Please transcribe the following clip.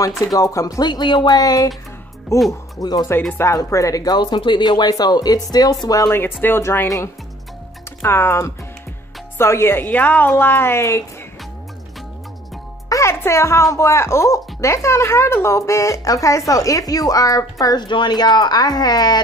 To go completely away. Ooh, we're gonna say this silent prayer that it goes completely away. So it's still swelling, it's still draining. So yeah, y'all, like, I had to tell homeboy, ooh, that kind of hurt a little bit. Okay, so if you are first joining, y'all, I had